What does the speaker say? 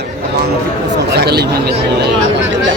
45 ভেঙে।